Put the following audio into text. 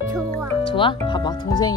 좋아. 좋아? 봐봐, 동생이.